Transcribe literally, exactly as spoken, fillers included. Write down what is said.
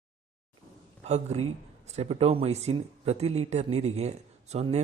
Agri streptomycin ಪ್ರತಿ litre ನೀರಿಗೆ ಸೊನ್ನೆ.